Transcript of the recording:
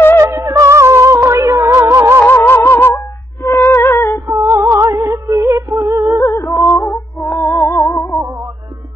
해달이 불러오는.